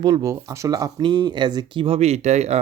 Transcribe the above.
বলবো আসলে আপনি অ্যাজ এ কীভাবে এটা।